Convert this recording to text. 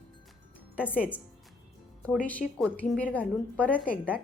तसेच थोडीशी कोथिंबीर घालून परत एकदा.